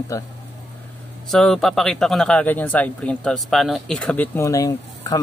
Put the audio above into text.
So, papakita ko na kagad yung side print. Tapos, paano ikabit muna yung